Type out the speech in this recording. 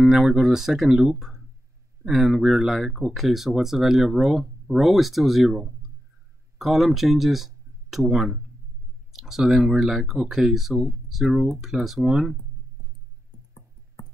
Now we go to the second loop and we're like, okay, so what's the value of row? Row is still 0. Column changes to 1. So then we're like, okay, so 0 plus 1.